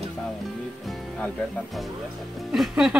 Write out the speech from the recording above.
Gustavo Luis, Alberto Alfa Belleza.